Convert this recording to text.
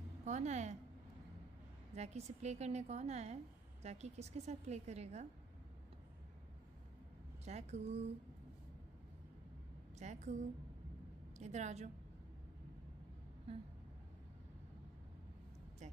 कौन आया? जैकी से प्ले करने कौन आया है? जैकी किसके साथ प्ले करेगा? जैकू, जैकू इधर आ जाओ। हाँ।